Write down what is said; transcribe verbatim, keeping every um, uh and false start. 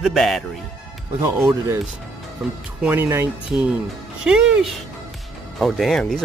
The battery. Look how old it is. From twenty nineteen. Sheesh. Oh damn, these are